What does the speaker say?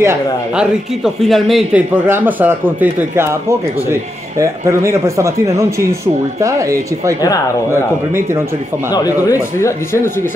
Arricchito finalmente il programma, sarà contento il capo che così perlomeno per stamattina non ci insulta e ci fa i complimenti, non ce li fa mai. No, i complimenti dicendoci che